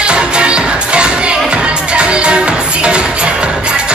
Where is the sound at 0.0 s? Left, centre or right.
Right.